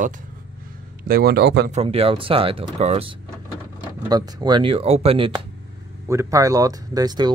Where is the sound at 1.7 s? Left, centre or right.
Right.